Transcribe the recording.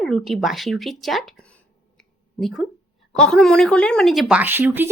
রুটি, বাসি রুটির চাট। দেখুন, কখনো মনে করলেন মানে যে বাসি রুটি।